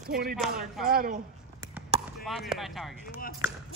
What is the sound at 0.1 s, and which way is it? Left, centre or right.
Speech, right.